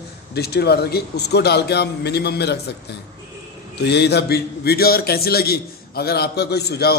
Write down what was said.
Distil water की, उसको डाल के आप मिनिमम में रख सकते हैं। तो यही था वीडियो। अगर कैसी लगी, अगर आपका कोई सुझाव।